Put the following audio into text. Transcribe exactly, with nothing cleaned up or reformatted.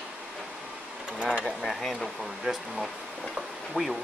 Now I got me a handle for adjusting my wheel.